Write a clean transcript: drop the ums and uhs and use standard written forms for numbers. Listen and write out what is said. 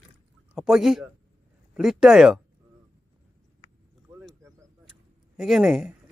Apa iki? Belida ya? Iki nih.